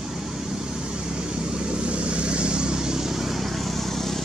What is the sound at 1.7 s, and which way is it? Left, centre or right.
Vehicle, right.